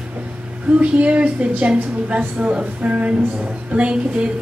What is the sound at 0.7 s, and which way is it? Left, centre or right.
A woman's voice, right.